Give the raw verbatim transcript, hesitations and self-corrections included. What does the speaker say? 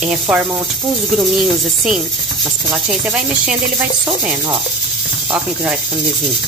É, formam tipo uns gruminhos assim, umas pelotinhas. Você vai mexendo, ele vai dissolvendo, ó. Ó como que já vai ficando lisinho.